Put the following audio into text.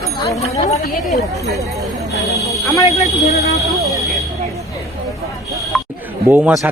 আমার এগুলো একটু ধরে দাও তো। বৌমা।